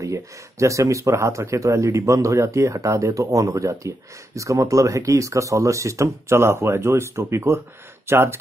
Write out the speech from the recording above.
रही है। जैसे हम इस पर हाथ रखें तो एलईडी बंद हो जाती है, हटा दे तो ऑन हो जाती है। इसका मतलब है कि इसका सोलर सिस्टम चला हुआ है जो इस टोपी को चार्ज।